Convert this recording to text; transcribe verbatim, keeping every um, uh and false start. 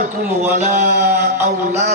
ওয়ালা।